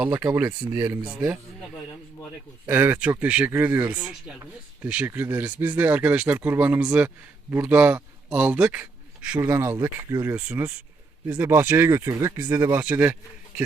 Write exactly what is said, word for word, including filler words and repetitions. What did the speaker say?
Allah kabul etsin diyelim biz de. Sizin de bayramınız mübarek olsun. Evet, çok teşekkür ediyoruz. Hoş geldiniz. Teşekkür ederiz. Biz de arkadaşlar kurbanımızı burada aldık. Şuradan aldık, görüyorsunuz. Biz de bahçeye götürdük. Biz de de bahçede.